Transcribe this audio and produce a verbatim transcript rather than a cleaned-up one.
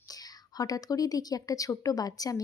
হঠাৎ করেই দেখি একটা ছোট্ট বাচ্চা মেয়ে।